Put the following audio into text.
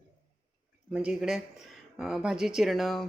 म्हणजे इकडे भाजी चिरणं.